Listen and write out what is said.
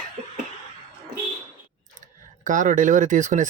Car delivery తీసుకునే.